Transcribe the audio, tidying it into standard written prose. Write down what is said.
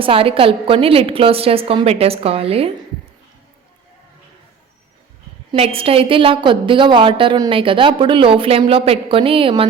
ఒకసారి కలుపుకొని lid close చేసుకొని పెట్టేసుకోవాలి. నెక్స్ట్ అయితే ఇలా కొద్దిగా వాటర్ ఉన్నాయి కదా, అప్పుడు లో ఫ్లేమ్లో పెట్టుకొని మనం.